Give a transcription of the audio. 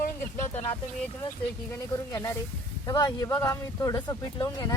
मळून घेतलं होतं ना, आता मी याची मस्त एक गणी करून घेणार आहे. हे बघा, मी थोडंसं पीठ लावून घेणार.